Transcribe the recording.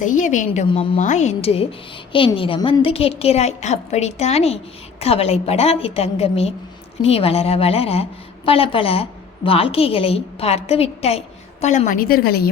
செய்ய வேண்டும் அம்மா என்று என்னிடம் வந்து கேட்கிறாய். அப்படித்தானே? கவலைப்படாதே தங்கமே. நீ வளர வளர பல பல வாழ்க்கைகளை பார்த்து விட்டாய், பல மனிதர்களையும்.